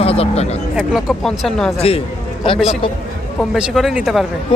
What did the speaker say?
হাজার টাকা। 1,55,000। জি, কম বেশি করে নিতে পারবে।